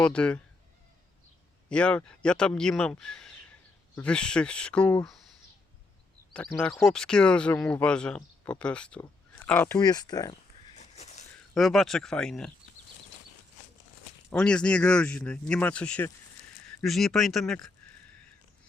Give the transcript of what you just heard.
Wody. Ja tam nie mam wyższych szkół. Tak na chłopski rozum uważam po prostu. A tu jest ten robaczek fajny. On jest niegroźny. Nie ma co się. Już nie pamiętam, jak.